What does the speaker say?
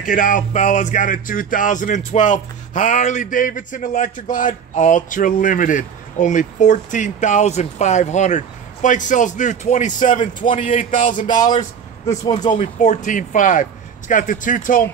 Check it out, fellas. Got a 2012 Harley Davidson Electra Glide Ultra Limited. Only $14,500. Bike sells new $27,000, $28,000. This one's only $14,500. It's got the two-tone